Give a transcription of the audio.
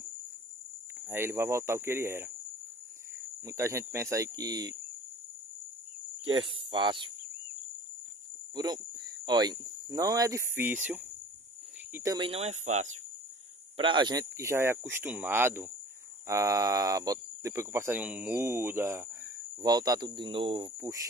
Aí ele vai voltar ao que ele era. Muita gente pensa aí que é fácil. Olha, não é difícil e também não é fácil. Pra gente que já é acostumado a depois que o passarinho muda, voltar tudo de novo, puxar.